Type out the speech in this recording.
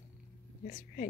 That's right.